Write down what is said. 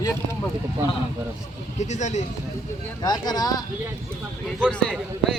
किती झाली? काय करा.